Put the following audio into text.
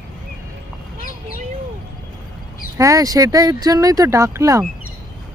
হ্যাঁ, সেটার জন্যই তো ডাকলাম।